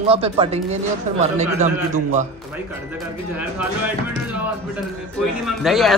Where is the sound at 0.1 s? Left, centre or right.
Centre.